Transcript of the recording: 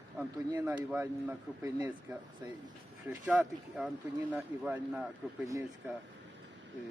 Антоніна Іванівна Кропивницька, це Хрещатик, Антоніна Іванівна Кропивницька.